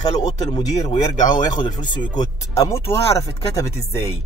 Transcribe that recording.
أوضة المدير ويرجع هو ياخد الفلوس ويكت. أموت واعرف اتكتبت إزاي.